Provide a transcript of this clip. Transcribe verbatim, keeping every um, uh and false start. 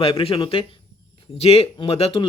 Vibration होते जे मधातून.